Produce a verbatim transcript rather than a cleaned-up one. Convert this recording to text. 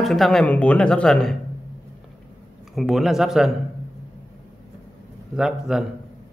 Chúng ta ngày mùng bốn là Giáp Dần này. Mùng bốn là Giáp Dần. Giáp Dần.